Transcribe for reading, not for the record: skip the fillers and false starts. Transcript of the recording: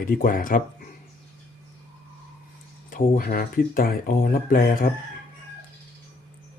ดีกว่าครับ โทรหาพี่ต่ายอลับแลครับ